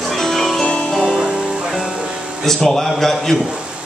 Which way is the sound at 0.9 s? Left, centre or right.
Centre.